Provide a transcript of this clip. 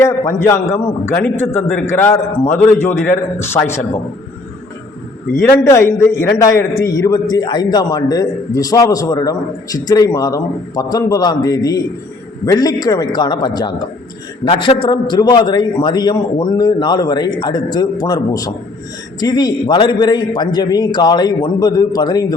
பஞ்சாங்கம் கணித்து தந்திருக்கிறார் மதுரை ஜோதிடர் சாய் செல்வம். 2/5/2025ஆம் ஆண்டு விஸ்வாவசு வருடம் சித்திரை மாதம் 19ஆம் தேதி வெள்ளிக்கிழமைக்கான பஞ்சாங்கம். நட்சத்திரம் திருவாதிரை மதியம் 1:04 வரை, அடுத்து புனர்பூசம். திதி வளர்பிறை பஞ்சமி காலை 9:15.